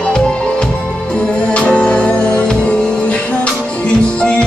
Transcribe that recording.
I have kissed you.